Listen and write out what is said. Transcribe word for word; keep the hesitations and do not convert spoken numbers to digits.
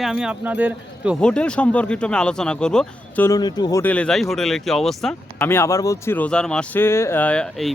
আমি আপনাদের একটু হোটেল সম্পর্কে একটু আমি আলোচনা করব। চলুন একটু হোটেলে যাই, হোটেলের কি অবস্থা। আমি আবার বলছি, রোজার মাসে এই।